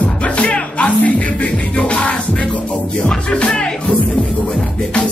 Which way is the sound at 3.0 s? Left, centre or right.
Left.